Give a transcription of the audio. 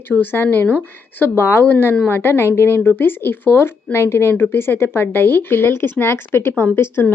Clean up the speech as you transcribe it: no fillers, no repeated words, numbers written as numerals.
చూసాను నేను. సో బాగుందన్నమాట. 99 రూపీస్. ఈ 499 రూపీస్ అయితే పడ్డాయి. పిల్లలకి స్నాక్స్ పెట్టి పంపిస్తున్నా.